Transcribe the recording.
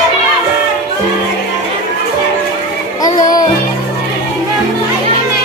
Hello.